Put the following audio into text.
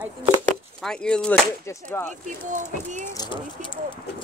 My ear legit just dropped. These people over here, these people.